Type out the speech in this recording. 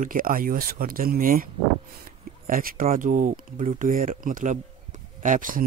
के iOS version में extra जो ब्लूटवेयर मतलब ऐप्स।